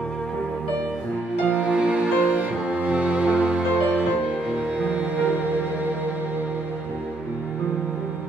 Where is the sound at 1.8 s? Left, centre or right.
Right.